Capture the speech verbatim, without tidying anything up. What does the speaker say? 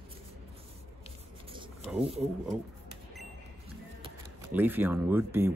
Oh, oh, oh. Leafeon would be